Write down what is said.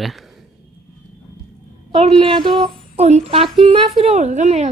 और मेरा तो आत्मा फिर होगा मेरा।